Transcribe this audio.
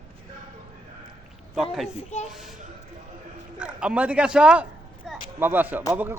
টক খাইছি। আম্মা এদিকে আসো, বাবা আসো, বাবাকে।